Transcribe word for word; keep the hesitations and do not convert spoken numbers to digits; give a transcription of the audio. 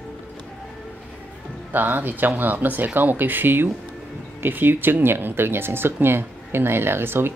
Đó, thì trong hộp nó sẽ có một cái phiếu, cái phiếu chứng nhận từ nhà sản xuất nha. Cái này là cái số.